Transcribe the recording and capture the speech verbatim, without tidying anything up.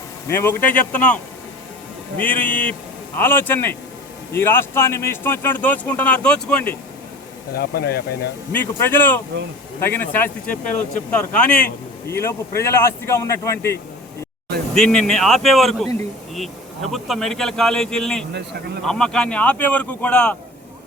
మేము ఒకటే చెప్తున్నాం, మీరు ఈ ఆలోచనని, ఈ రాష్ట్రాన్ని మీ ఇష్టం వచ్చినట్టు దోచుకుంటున్నారు, దోచుకోండి. మీకు ప్రజలు తగిన శాస్తి చెప్పారు, చెప్తారు. కానీ ఈలోపు ప్రజల ఆస్తిగా ఉన్నటువంటి దీన్ని ఆపే వరకు, ఈ ప్రభుత్వ మెడికల్ కాలేజీల్ని అమ్మకాన్ని ఆపే వరకు కూడా.